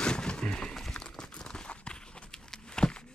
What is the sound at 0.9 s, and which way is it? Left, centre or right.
Clip-clop, left.